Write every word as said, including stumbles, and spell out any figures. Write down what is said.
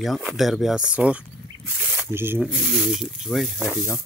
داير بها السور من جوج جوج جوايه. ها هي.